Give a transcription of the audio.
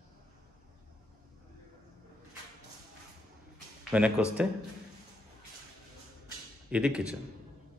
వెనక్కి వస్తే ఇది కిచెన్.